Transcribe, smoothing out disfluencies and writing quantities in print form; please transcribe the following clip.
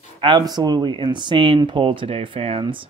Absolutely insane pull today, fans.